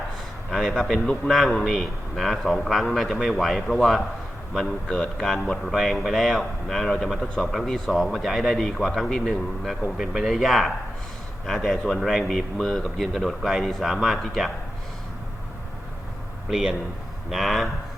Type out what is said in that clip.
นะแต่ถ้าเป็นลุกนั่งนี่นะสองครั้งน่าจะไม่ไหว เพราะว่ามันเกิดการหมดแรงไปแล้วนะเราจะมาทดสอบครั้งที่ 2 มันจะให้ได้ดีกว่าครั้งที่1นะคงเป็นไปได้ยาก นะแต่ส่วนแรงบีบมือกับยืนกระโดดไกลนี่สามารถที่จะ เปลี่ยนนะ